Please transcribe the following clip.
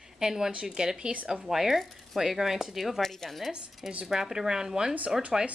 And once you get a piece of wire, what you're going to do, I've already done this, is wrap it around once or twice.